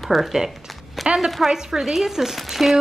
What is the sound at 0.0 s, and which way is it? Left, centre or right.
Speech, centre.